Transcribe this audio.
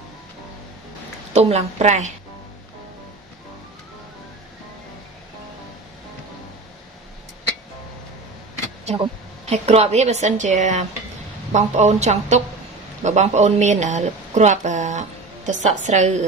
ទុំឡើងប្រេះ ហើយគ្រាប់វាបើសិនជាបងប្អូនចង់ទុកបើបងប្អូនមានគ្រាប់ត្រសក់ស្រូវ។